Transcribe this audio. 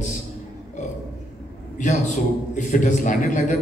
Yeah, so if it has landed like that,